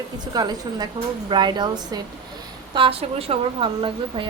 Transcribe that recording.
কিছু কালেকশন দেখাবো, bridal set. তো আশা করি সবার ভালো লাগবে। ভাইয়া।